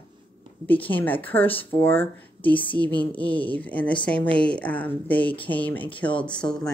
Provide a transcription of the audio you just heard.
became a curse for deceiving Eve. In the same way they came and killed, stole the